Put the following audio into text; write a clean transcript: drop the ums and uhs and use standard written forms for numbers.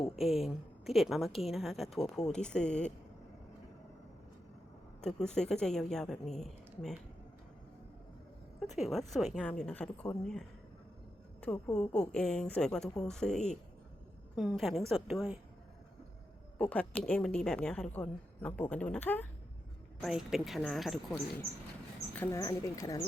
ลูกเองที่เด็ดมาเมื่อกี้นะคะ กับถั่วพูที่ซื้อ ถั่วพูซื้อก็จะยาวๆแบบนี้เห็นไหม ก็ถือว่าสวยงามอยู่นะคะ ทุกคนเนี่ย ถั่วพูปลูกเองสวยกว่าถั่วพูซื้ออีก แถมยังสดด้วย ปลูกผักกินเองมันดีแบบนี้ค่ะทุกคนลองปลูกกันดูนะคะ ไปเป็นคะน้าค่ะทุกคน คะน้าอันนี้เป็นคะน้า